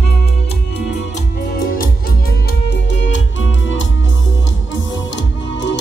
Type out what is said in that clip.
(no speech)